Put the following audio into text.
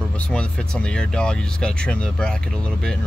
But it's one that fits on the AirDog. You just got to trim the bracket a little bit and